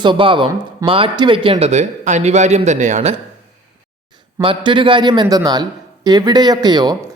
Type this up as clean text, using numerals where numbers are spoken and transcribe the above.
സ്വഭാവം മാറ്റിവെക്കേണ്ടത് അനിവാര്യം തന്നെയാണ്. മറ്റൊരു കാര്യം എന്തെന്നാൽ, എവിടെയൊക്കെയോ